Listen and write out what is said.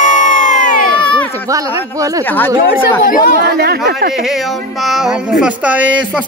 बोल। हरि ओम। स्वस्तये।